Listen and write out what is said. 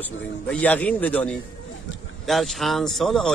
می‌کنیم و یقین بدانید در چند سال.